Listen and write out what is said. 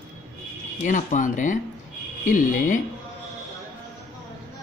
ಏನಪ್ಪ ಅಂದರೆ ಇಲ್ಲಿ.